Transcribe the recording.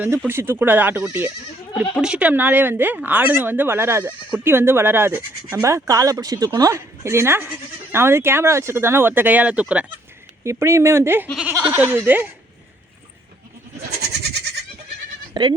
வந்து பிடிச்சி தூக்கக்கூடாது ஆட்டுக்குட்டியை. இப்படி பிடிச்சிட்டோம்னாலே வந்து ஆடுங்க வந்து வளராது, குட்டி வந்து வளராது. நம்ம காலை பிடிச்சி தூக்கணும். இல்லைன்னா நான் வந்து கேமரா வச்சுருக்கிறதுனால ஒத்த கையால் தூக்குறேன். இப்படியுமே வந்து தூக்குறது இது.